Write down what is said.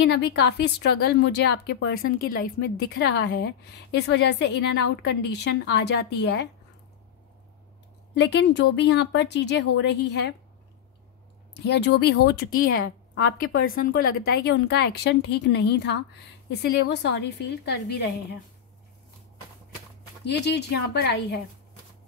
लेकिन अभी काफ़ी स्ट्रगल मुझे आपके पर्सन की लाइफ में दिख रहा है, इस वजह से in and out condition आ जाती है। लेकिन जो भी यहाँ पर चीज़ें हो रही है या जो भी हो चुकी है, आपके पर्सन को लगता है कि उनका एक्शन ठीक नहीं था, इसीलिए वो सॉरी फील कर भी रहे हैं। ये चीज़ यहाँ पर आई है।